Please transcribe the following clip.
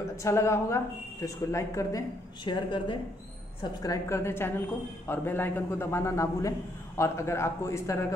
अच्छा लगा होगा तो इसको लाइक कर दें, शेयर कर दें, सब्सक्राइब कर दें चैनल को और बेल आइकन को दबाना ना भूलें। और अगर आपको इस तरह का